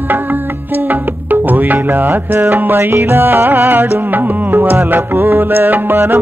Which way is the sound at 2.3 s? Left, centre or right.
Right.